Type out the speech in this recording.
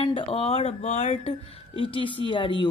Or but etc are used.